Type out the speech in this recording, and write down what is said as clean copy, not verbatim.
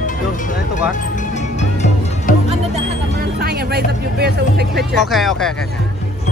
Under the Hanuman sign and raise up your beard so we take pictures. Okay.